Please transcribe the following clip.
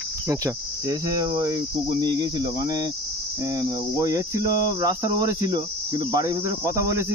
আচ্ছা। এসে ওই কুকুর নিয়ে গিয়েছিল, মানে ওই এসেছিল, রাস্তার উপরে ছিল, কিন্তু বাড়ির ভিতরে কথা বলেছিল।